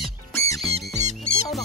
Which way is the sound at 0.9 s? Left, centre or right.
Right.